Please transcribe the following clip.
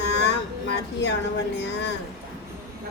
มาเที่ยวนะวันเนี้ย